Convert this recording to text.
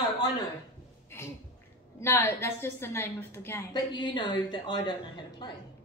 I know. No, that's just the name of the game. But you know that I don't know how to play.